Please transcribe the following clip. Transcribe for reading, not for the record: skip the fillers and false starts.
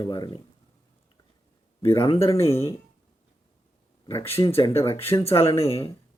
వారిని, వీరందరినీ రక్షించాలని.